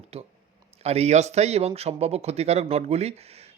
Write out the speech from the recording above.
আর এই অস্থায়ী এবং সম্ভাব্য ক্ষতিকারক নটগুলি।